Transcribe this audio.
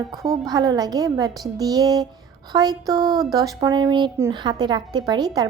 খুব ভালো লাগে, বাট দিয়ে হয়তো 10-15 মিনিট হাতে রাখতে পারি, তার।